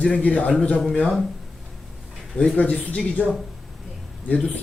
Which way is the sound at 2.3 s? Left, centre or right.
Left.